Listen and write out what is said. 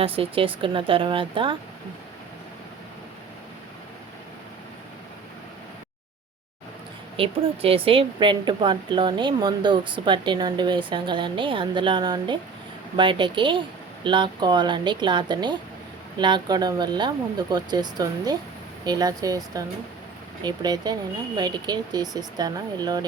Stitch చేసుకున్న తర్వాత ఇప్పుడు వచ్చేసి ఫ్రంట్ పార్ట్లోని ముందు ఉక్సు పట్టి నుండి వేసాం కదండి, అందులో నుండి బయటకి లాక్కోవాలండి. క్లాత్ని లాక్కోవడం వల్ల ముందుకు వచ్చేస్తుంది. ఇలా చేస్తాను. ఇప్పుడైతే నేను బయటికి తీసిస్తాను. ఎల్లో.